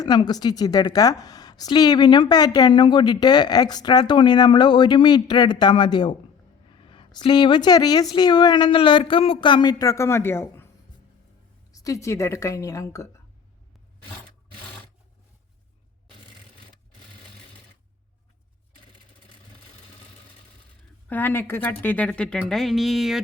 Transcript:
നമുക്ക് സ്റ്റിച്ച് ചെയ്തെടുക്കാം. സ്ലീവിനും പാറ്റേണിനും കൂടിയിട്ട് എക്സ്ട്രാ തുണി നമ്മൾ 1 മീറ്റർ എടുത്താൽ മതിയാവും. സ്ലീവ് ചെറിയ സ്ലീവ് വേണമെന്നുള്ളവർക്ക് 3/4 മീറ്ററൊക്കെ മതിയാവും. സ്റ്റിച്ച് ചെയ്തെടുക്കാം ഇനി നമുക്ക്. അപ്പോൾ ആ നെക്ക് കട്ട് ചെയ്തെടുത്തിട്ടുണ്ട്. ഇനി ഈ ഒരു